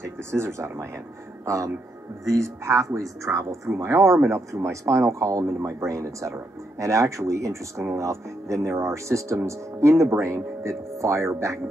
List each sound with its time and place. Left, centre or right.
0.0 s speech: right